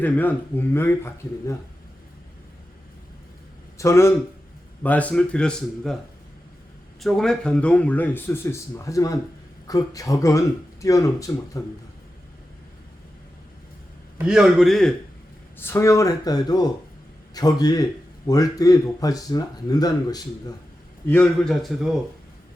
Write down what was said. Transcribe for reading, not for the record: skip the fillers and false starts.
되면 운명이 바뀌느냐? 저는 말씀을 드렸습니다. 조금의 변동은 물론 있을 수 있습니다. 하지만 그 격은 뛰어넘지 못합니다. 이 얼굴이 성형을 했다 해도 격이 월등히 높아지지는 않는다는 것입니다. 이 얼굴 자체도.